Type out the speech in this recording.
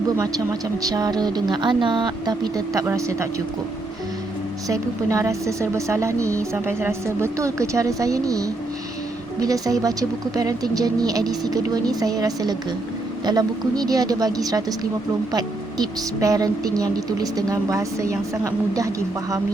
Macam-macam cara dengan anak, tapi tetap rasa tak cukup. Saya pun pernah rasa serba salah ni, sampai saya rasa betul ke cara saya ni? Bila saya baca buku Parenting Journey edisi kedua ni, saya rasa lega. Dalam buku ni dia ada bagi 154 tips parenting yang ditulis dengan bahasa yang sangat mudah difahami.